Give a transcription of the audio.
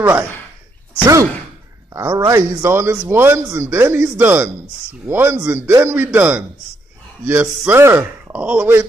Right. 2. All right, he's on his ones and then he's dones. Ones and then we dones. Yes, sir. All the way.